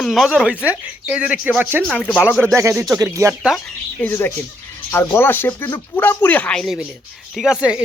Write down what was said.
নজর হয়েছে। এই যে দেখতে পাচ্ছেন, আমি একটু ভালো করে দেখাই দিই চোখের গিয়ারটা। এই যে দেখেন, আর গলার শেপ কিন্তু পুরোপুরি হাই লেভেলের, ঠিক আছে।